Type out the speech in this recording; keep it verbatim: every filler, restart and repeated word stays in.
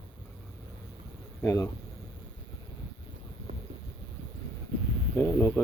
Ayan o. Ayan o.